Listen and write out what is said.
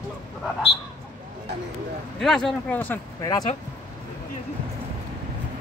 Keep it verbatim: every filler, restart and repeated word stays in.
निराश प्रदर्शन भइरहेछ।